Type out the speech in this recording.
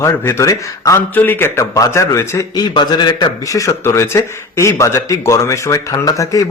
গুহার ভেতরে আঞ্চলিক একটা বাজার রয়েছে। এই বাজারের একটা বিশেষত্ব রয়েছে, এই বাজারটি গরমের সময় ঠান্ডা থাকে।